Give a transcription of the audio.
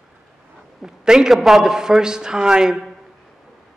Think about the first time.